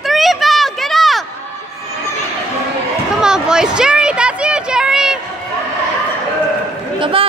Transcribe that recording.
The rebound! Get up! Come on, boys. Jerry, that's you, Jerry! Come on.